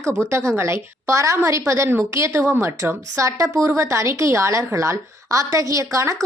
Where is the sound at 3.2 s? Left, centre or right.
Right.